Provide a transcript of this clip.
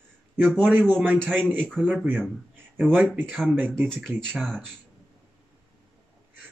Your body will maintain equilibrium and won't become magnetically charged.